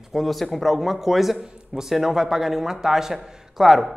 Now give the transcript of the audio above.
Quando você comprar alguma coisa, você não vai pagar nenhuma taxa. Claro,